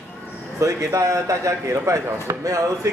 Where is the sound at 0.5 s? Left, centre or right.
Right.